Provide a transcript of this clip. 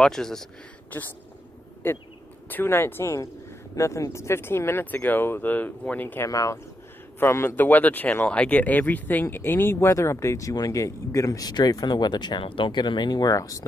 Watches this. Just at 2:19, nothing, 15 minutes ago, the warning came out from the Weather Channel. I get everything, any weather updates you want to get, you get them straight from the Weather Channel. Don't get them anywhere else.